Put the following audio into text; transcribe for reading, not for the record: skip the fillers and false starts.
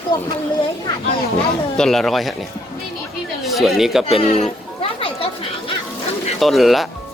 ตัวพันเลื้อยค่ะแดดได้เลย ต้นละ100ฮะเนี่ย ส่วนนี้ก็เป็น ถ้าใส่กระถางอ่ะ ต้นละ